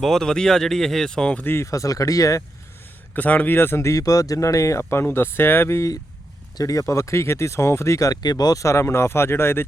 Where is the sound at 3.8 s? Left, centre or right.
Left.